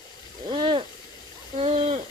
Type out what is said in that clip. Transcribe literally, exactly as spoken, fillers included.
Mm. Mm.